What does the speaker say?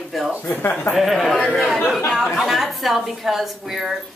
Built. The one that we now cannot sell because we're